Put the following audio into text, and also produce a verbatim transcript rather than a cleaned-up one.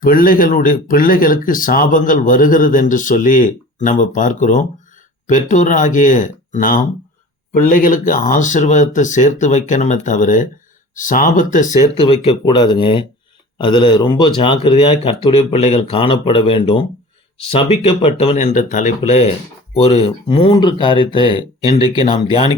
பிள்ளைகளுடைய பிள்ளைகளுக்கு சாபங்கள் வருகிறது என்று சொல்லி நம்ம பார்க்கிறோம். பெற்றோராகிய நாம் பிள்ளைகளுக்கு ஆசீர்வாதத்தை சேர்த்து வைக்கணுமே தவிர சாபத்தை சேர்த்து வைக்க கூடாதுங்க. அதில் ரொம்ப ஜாக்கிரதையாக கர்த்தருடைய பிள்ளைகள் காணப்பட வேண்டும். சபிக்கப்பட்டவன் என்ற தலைப்பில் ஒரு மூன்று காரியத்தை இன்றைக்கு நாம் தியானி.